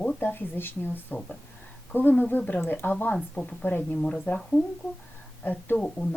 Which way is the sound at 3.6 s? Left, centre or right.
Left.